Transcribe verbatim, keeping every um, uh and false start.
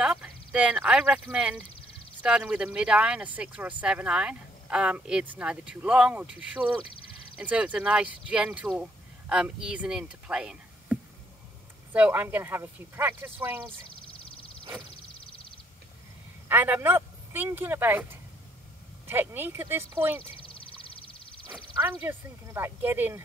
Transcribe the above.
Up, then I recommend starting with a mid iron, a six or a seven iron. Um, it's neither too long or too short, and so it's a nice gentle um, easing into playing. So I'm gonna have a few practice swings, and I'm not thinking about technique at this point. I'm just thinking about getting